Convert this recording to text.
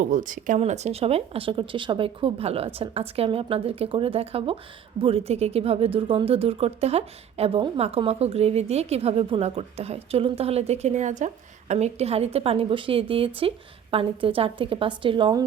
বলছি। কেমন আছেন সবাই? আশা করছি সবাই খুব ভালো আছেন। আজকে আমি আপনাদেরকে করে দেখাবো ভুঁড়ি থেকে কিভাবে দুর্গন্ধ দূর করতে হয় এবং মাখো মাখো গ্রেভি দিয়ে কিভাবে ভুনা করতে হয়। চলুন তাহলে দেখে নেওয়া যাক। আমি একটি হাঁড়িতে পানি বসিয়ে দিয়েছি। পানিতে 4 থেকে 5টি লং